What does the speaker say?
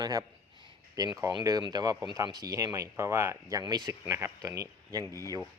นะครับ เป็นของเดิมแต่ว่าผมทำสีให้ใหม่ เพราะว่ายังไม่สึกนะครับ ตัวนี้ยังดีอยู่